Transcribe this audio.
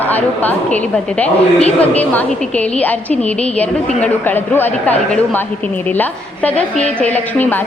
ಆರೋಪ ಕೇಳಿಬಂದಿದೆ. ಈ ಬಗ್ಗೆ ಮಾಹಿತಿ ಕೇಳಿ ಅರ್ಜಿ ನೀಡಿ 2 ತಿಂಗಳು ಕಳೆದರೂ ಅಧಿಕಾರಿಗಳು ಮಾಹಿತಿ ನೀಡಿಲ್ಲ. ಸದಸ್ಯೆ ಜಯಲಕ್ಷ್ಮಿ.